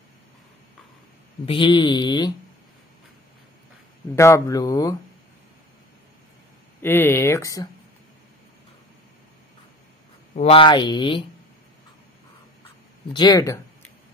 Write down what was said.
V W X Y Z।